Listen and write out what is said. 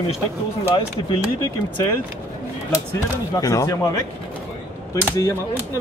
Eine Steckdosenleiste beliebig im Zelt platzieren. Ich mache es jetzt hier mal weg. Bringen Sie hier mal unten.